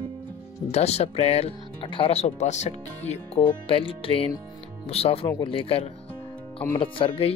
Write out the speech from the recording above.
10 अप्रैल 1862 को पहली ट्रेन मुसाफिरों को लेकर अमृतसर गई।